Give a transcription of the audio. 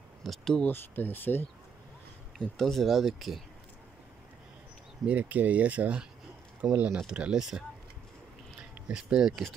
Los tubos PVC. Entonces va de que mire qué belleza, ¿va? Cómo es la naturaleza. Espero que